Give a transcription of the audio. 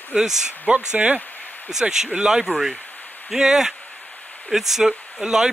This box here is actually a library. Yeah, it's a library.